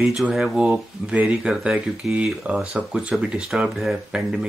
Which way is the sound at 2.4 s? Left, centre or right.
Centre.